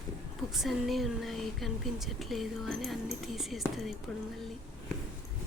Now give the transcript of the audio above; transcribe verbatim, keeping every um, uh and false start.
Books అన్ని ఉన్నాయి, కనిపించట్లేదు అని అన్ని తీసేస్తది ఇప్పుడు మళ్ళీ.